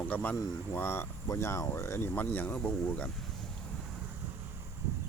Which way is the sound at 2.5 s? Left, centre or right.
Centre.